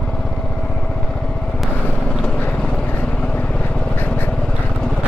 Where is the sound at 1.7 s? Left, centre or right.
Left.